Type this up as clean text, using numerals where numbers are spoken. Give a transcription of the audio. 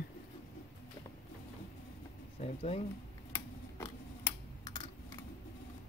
Same thing.